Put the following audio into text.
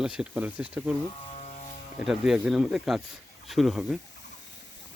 Set করার চেষ্টা করব। এটা দু একদিনের মধ্যে কাজ শুরু হবে।